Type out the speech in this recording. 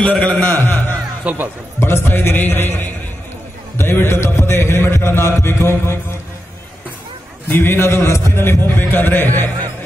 ವೀಲರ್ಗಳನ್ನ ಬಳಸ್ತಾ ಇದ್ದೀರಿ. ದಯವಿಟ್ಟು ತಪ್ಪದೆ ಹೆಲ್ಮೆಟ್ಗಳನ್ನ ಹಾಕಬೇಕು. ನೀವೇನಾದರೂ ರಸ್ತೆಯಲ್ಲಿ ಹೋಗಬೇಕಾದ್ರೆ.